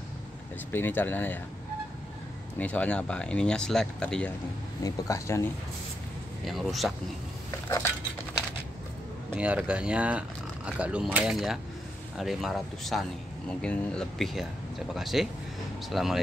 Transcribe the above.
Jadi seperti ini caranya ya. Ini soalnya apa? Ininya slack tadi ya. Ini bekasnya nih yang rusak nih. Ini harganya agak lumayan ya, 500-an nih, mungkin lebih ya. Terima kasih. Assalamualaikum.